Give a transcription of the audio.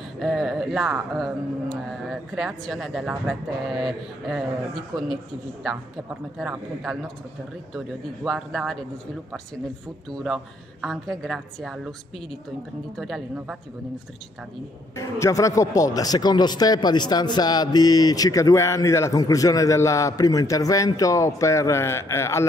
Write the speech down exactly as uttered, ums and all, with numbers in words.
Eh, la ehm, creazione della rete eh, di connettività che permetterà appunto al nostro territorio di guardare e di svilupparsi nel futuro anche grazie allo spirito imprenditoriale innovativo dei nostri cittadini. Gianfranco Podda, secondo step a distanza di circa due anni dalla conclusione del primo intervento per eh,